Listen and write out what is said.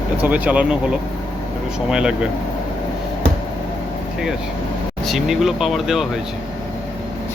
তবে চালানো হলো, একটু সময় লাগবে। ঠিক আছে, চিমনিগুলো পাওয়ার দেওয়া হয়েছে।